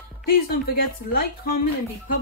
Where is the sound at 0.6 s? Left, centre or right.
Left.